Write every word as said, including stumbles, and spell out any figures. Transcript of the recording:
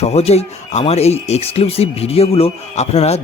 সহজেই আমার এই এক্সক্লুসিভ ভিডিওগুলো আপনারা।